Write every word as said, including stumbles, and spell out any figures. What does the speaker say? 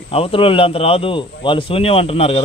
అవతల వాళ్ళు అంత రాదు, వాళ్ళు శూన్యం అంటున్నారు కదా.